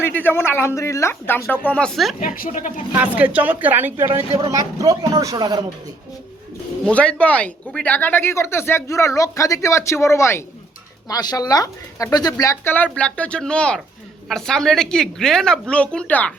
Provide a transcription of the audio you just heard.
Quality যেমন আলহামদুলিল্লাহ, দামটাও কম আছে। 100 টাকা থাকবে। আজকে চমৎকার রানিং পেয়ারটা নিতে পারো মাত্র 1500 টাকার মধ্যে। মুজাহিদ ভাই খুবই ডাকাডাকি করতেছে, এক জোড়া লক্ষা দেখতে পাচ্ছি বড় ভাই, মাশাল্লাহ। একটা হচ্ছে ব্ল্যাক কালার, ব্ল্যাকটা হচ্ছে নর, আর সামনে এটা কি গ্রে না ব্লু কোনটা?